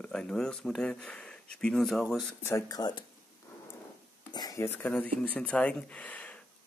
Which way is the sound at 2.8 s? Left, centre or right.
Left.